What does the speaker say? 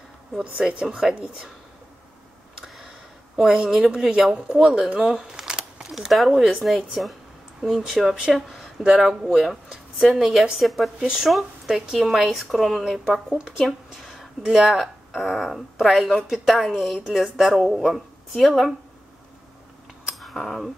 Вот с этим ходить. Ой, не люблю я уколы, но здоровье, знаете, нынче вообще дорогое. Цены я все подпишу. Такие мои скромные покупки для правильного питания и для здорового тела.